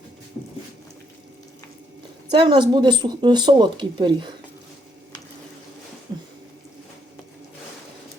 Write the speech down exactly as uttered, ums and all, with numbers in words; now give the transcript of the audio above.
Це в нас буде солодкий пиріг.